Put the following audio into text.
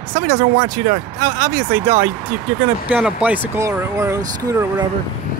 Somebody doesn't want you to, obviously, duh, you're going to be on a bicycle or a scooter or whatever.